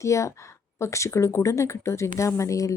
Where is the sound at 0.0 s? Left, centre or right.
Left.